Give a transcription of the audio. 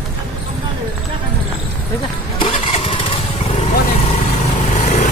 ठीक है।